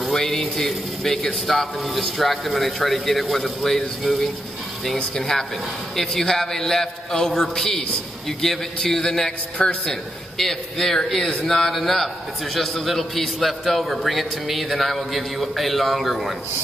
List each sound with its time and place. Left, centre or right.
0.0 s a man's voice: centre
10.3 s a man's voice: centre